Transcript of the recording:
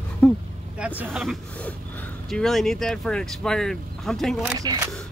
That's, do you really need that for an expired hunting license?